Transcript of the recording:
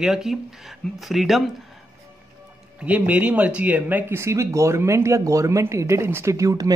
गया कि फ्रीडम, ये मेरी मर्जी है, मैं किसी भी गवर्नमेंट या government aided institute में।